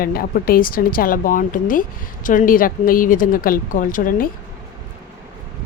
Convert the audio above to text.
అప్పుడు టేస్ట్ అనేది చాలా బాగుంటుంది. చూడండి, ఈ రకంగా ఈ విధంగా కలుపుకోవాలి. చూడండి.